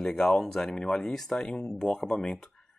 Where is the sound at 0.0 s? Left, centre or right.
Centre.